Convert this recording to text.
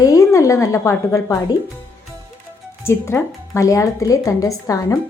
നല്ല നല്ല പാട്ടുകൾ പാടി ചിത്ര മലയാളത്തിലെ തന്റെ സ്ഥാനം.